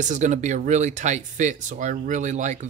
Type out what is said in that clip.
This is going to be a really tight fit, so I really like